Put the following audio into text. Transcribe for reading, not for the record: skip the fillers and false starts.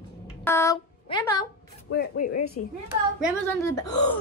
Oh, Rambo. Where is he? Rambo. Rambo's under the bed.